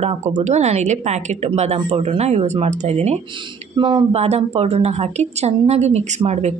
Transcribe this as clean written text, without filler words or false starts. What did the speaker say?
ಹಾಕ್ಕೋಬೋದು. ನಾನಿಲ್ಲಿ ಪ್ಯಾಕೆಟ್ ಬಾದಾಮ್ ಪೌಡ್ರನ್ನ ಯೂಸ್ ಮಾಡ್ತಾಯಿದ್ದೀನಿ. ಬಾದಾಮ್ ಪೌಡ್ರನ್ನ ಹಾಕಿ ಚೆನ್ನಾಗಿ ಮಿಕ್ಸ್ ಮಾಡಬೇಕು.